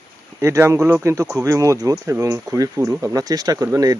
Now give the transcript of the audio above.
এই ড্রামগুলো কিন্তু খুবই মজবুত এবং খুবই পুরু। আপনারা চেষ্টা করবেন এই।